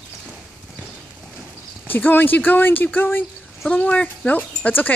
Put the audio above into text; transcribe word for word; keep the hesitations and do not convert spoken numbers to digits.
Keep going, keep going, keep going. A little more. Nope, that's okay.